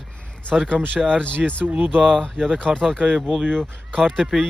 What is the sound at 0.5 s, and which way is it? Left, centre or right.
Speech, centre.